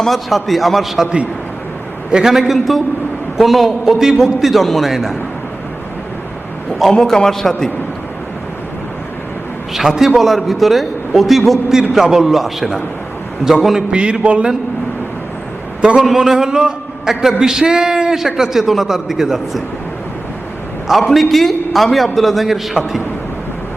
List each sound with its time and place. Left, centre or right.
0.0 s a man's voice: centre
2.1 s a man's voice: centre
6.8 s a man's voice: centre
9.7 s a man's voice: centre
13.9 s a sound: right
15.8 s a man's voice: centre
16.0 s a man's voice: centre
21.1 s a man's voice: centre